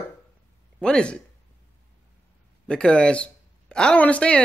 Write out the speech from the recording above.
What is it? Because I don't understand.